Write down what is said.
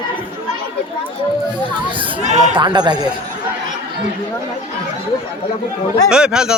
এবার টানটা দেখে। এই ফেল।